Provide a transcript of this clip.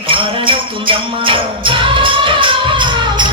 పారణవుతుందమ్మా.